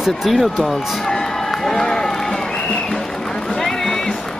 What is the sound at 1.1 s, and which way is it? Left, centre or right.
Run, centre.